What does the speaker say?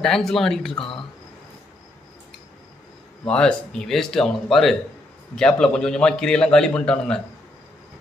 டான்ஸ்லாம் ஆடிக்கிட்டு இருக்கான். வாஸ் நீ வேஸ்ட்டு. அவனுக்கு பாரு, கேப்பில் கொஞ்சம் கொஞ்சமாக கீரையெல்லாம் காலி பண்ணிட்டானுங்க.